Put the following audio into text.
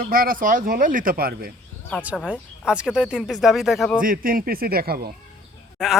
ভাইরা চয়েস হলে নিতে পারবে। আচ্ছা ভাই, আজকে তো এই 3 পিস গাভী দেখাবো। জি, 3 পিসই দেখাবো।